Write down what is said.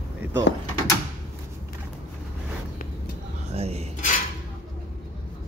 Ito. Ay.